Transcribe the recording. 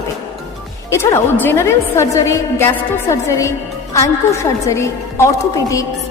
এছাড়াও general surgery, gastro surgery, onco surgery, orthopaedic.